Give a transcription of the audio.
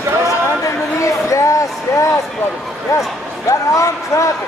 Yes, underneath. Yes, yes, brother. Yes. That arm trap.